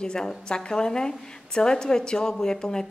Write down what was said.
Zakalené, celé tvoje telo bude plné.